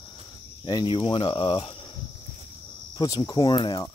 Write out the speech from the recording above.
And you want to put some corn out.